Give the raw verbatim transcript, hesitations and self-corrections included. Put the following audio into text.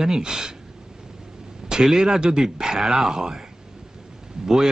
জানিস, ছেলেরা যদি ভেড়া হয়, বইয়ের।